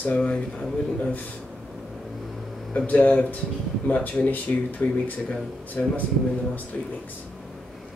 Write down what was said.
So I wouldn't have observed much of an issue 3 weeks ago. So it must have been in the last 3 weeks.